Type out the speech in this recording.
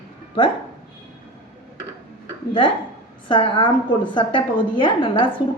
இப்போ இந்த ஆம்கோல் சட்டை பகுதியை நல்லா.